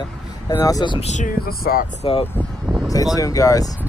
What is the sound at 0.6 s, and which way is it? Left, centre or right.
Speech, left.